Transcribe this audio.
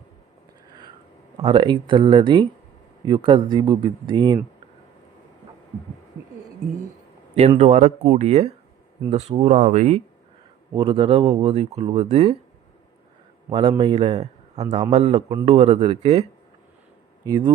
அரைத்தல்லதி யுகத்திபு பித்தீன் என்று வரக்கூடிய இந்த சூறாவை ஒரு தடவை ஓதிக்கொள்வது வளமையில் அந்த அமலில் கொண்டு வர்றதற்கு இது.